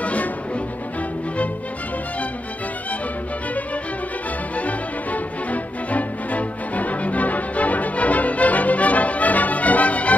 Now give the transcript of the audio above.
(no speech)